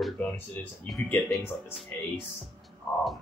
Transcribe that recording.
Bonuses, and you could get things like this case.